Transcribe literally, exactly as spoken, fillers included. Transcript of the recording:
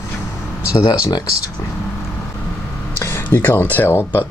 So that's next. You can't tell, but